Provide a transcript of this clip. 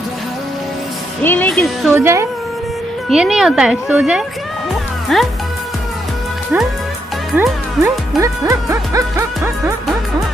ये नहीं कि सो जाए, ये नहीं होता है सो जाए। हाँ? हाँ? हाँ? हाँ? हाँ? हाँ? हाँ? हाँ? हाँ?